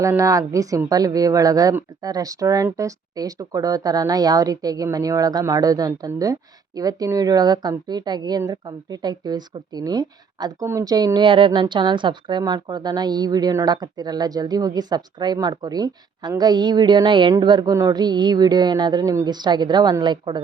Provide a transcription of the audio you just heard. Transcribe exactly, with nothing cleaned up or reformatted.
ಅಗದಿ simple way ಒಳಗೆ ಮತ್ತು ರೆಸ್ಟೋರೆಂಟ್ ಟೇಸ್ಟ್ ಕೊಡೋ ಥರನ ಯಾವ ರೀತಿಯಾಗಿ ಮನೆಯೊಳಗೆ ಮಾಡೋದು ಅಂತಂದು ಇವತ್ತಿನ ವೀಡಿಯೋ ಒಳಗೆ ಕಂಪ್ಲೀಟಾಗಿ ಅಂದ್ರೆ ಕಂಪ್ಲೀಟಾಗಿ ತಿಳಿಸ್ಕೊಡ್ತೀನಿ. ಅದಕ್ಕೂ ಮುಂಚೆ ಇನ್ನೂ ಯಾರ್ಯಾರು ನನ್ನ ಚಾನಲ್ ಸಬ್ಸ್ಕ್ರೈಬ್ ಮಾಡ್ಕೊಳ್ದನ ಈ ವಿಡಿಯೋ ನೋಡಕತ್ತೀರಲ್ಲ, ಜಲ್ದಿ ಹೋಗಿ ಸಬ್ಸ್ಕ್ರೈಬ್ ಮಾಡ್ಕೊರಿ. ಹಂಗೆ ಈ ವಿಡಿಯೋನ ಎಂಡ್ವರೆಗೂ ನೋಡಿರಿ. ಈ ವಿಡಿಯೋ ಏನಾದರೂ ನಿಮ್ಗೆ ಇಷ್ಟ ಆಗಿದ್ರೆ ಒಂದು ಲೈಕ್ ಕೊಡೋದು.